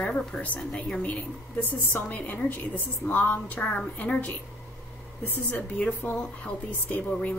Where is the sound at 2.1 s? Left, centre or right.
Left.